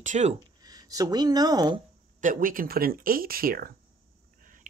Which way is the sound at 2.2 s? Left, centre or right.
Right.